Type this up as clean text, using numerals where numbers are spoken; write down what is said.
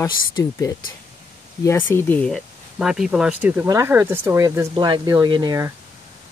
Stupid. Yes, he did. My people are stupid. When I heard the story of this black billionaire,